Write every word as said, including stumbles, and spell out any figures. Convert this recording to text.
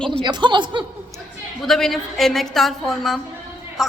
Oğlum yapamadım. Bu da benim emektar formam.